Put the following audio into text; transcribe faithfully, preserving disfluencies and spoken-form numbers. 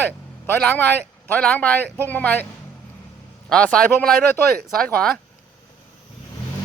ถอยหลังใหม่ถอยหลังไปพุ่งมาใหม่ อ่าใส่พวงมาลัยด้วยตุ้ยซ้ายขวา